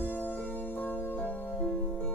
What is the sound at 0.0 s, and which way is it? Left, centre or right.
Music, left.